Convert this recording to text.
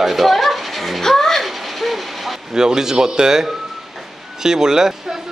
아니다. 야, 우리 집 어때? TV 볼래?